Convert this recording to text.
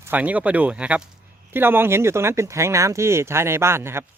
ฝั่งนี้ก็ประดู่นะครับ ที่เรามองเห็นอยู่ตรงนั้นเป็นแทงน้ำที่ใช้ในบ้านนะครับ